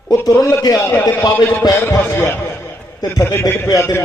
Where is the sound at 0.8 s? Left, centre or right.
Left.